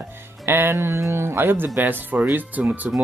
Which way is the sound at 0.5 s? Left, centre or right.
Right.